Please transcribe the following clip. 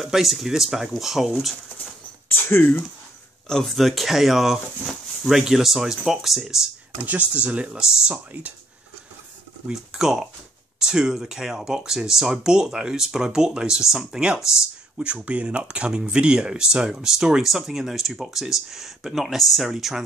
Basically, this bag will hold two of the KR regular size boxes. And just as a little aside, we've got two of the KR boxes. So I bought those, but I bought those for something else, which will be in an upcoming video. So I'm storing something in those two boxes, but not necessarily.